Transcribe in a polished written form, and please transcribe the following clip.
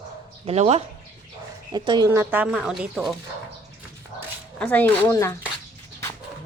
Dalawa? Ito yung natama, oh, dito, oh. Asan yung una?